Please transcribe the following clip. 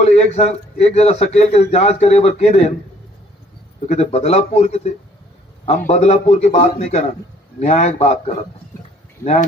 एक जगह सकेल के जांच करे बर के then तो कहते बदलापुर के थे। हम बदलापुर की बात नहीं करन, न्याय की बात करत। न्याय।